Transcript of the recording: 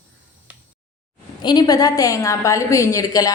ഇനിയിപ്പോൾ ഇതാ തേങ്ങാപ്പാൽ പിഴിഞ്ഞെടുക്കലാണ്.